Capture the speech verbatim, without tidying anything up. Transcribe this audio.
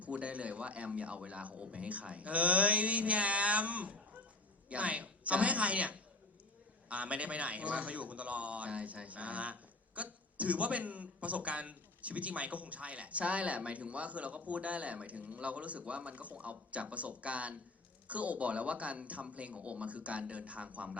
พูดได้เลยว่าแอมอย่าเอาเวลาของโอบไปให้ใคร เฮ้ยพี่แอม อย่า ไหนเอาไปให้ใครเนี่ย อ่าไม่ได้ไปไหนเห็นไหมเขาอยู่กับคุณตลอด ใช่ใช่ใช่ นะฮะก็ถือว่าเป็นประสบการณ์ชีวิตจริงไหมก็คงใช่แหละ ใช่แหละ หมายถึงว่าคือเราก็พูดได้แหละ หมายถึงเราก็รู้สึกว่ามันก็คงเอาจากประสบการณ์ คือโอบบอกแล้วว่าการทำเพลงของโอบมันคือการเดินทางความ